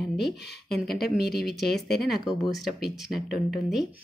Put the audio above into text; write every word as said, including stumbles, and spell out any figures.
అండి. ఎందుకంటే మీరు ఇవి చేస్తేనే నాకు బూస్టప్ ఇచ్చినట్టు ఉంటుంది.